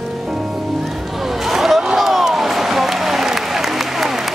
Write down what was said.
Oh non, c'est pas vrai.